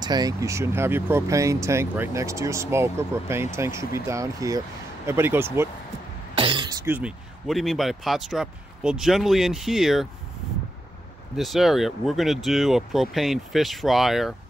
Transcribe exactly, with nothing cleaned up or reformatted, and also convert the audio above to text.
Tank. You shouldn't have your propane tank right next to your smoker. Propane tank should be down here. Everybody goes, what? Excuse me. What do you mean by a pot strap? Well, generally in here, this area, we're gonna do a propane fish fryer.